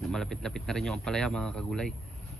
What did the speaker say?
Malapit-lapit na rin yung ampalaya mga kagulay.